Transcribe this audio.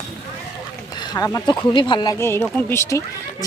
আর আমার তো খুবই ভালো লাগে এইরকম বৃষ্টি।